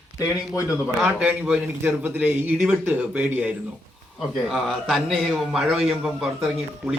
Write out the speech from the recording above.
Turning point ഒന്ന് പറയാമോ? ആ ടേണിംഗ് പോയിന്റ് എനിക്ക് ചെറുപ്പത്തിലെ ഇടിവെട്ട് പേടിയായിരുന്നു. തന്നെ മഴ പെയ്യുമ്പം പുറത്തിറങ്ങി.